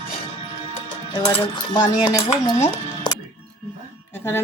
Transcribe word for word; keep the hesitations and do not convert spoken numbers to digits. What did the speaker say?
এবারে বানিয়ে নেব মোমো। এখানে।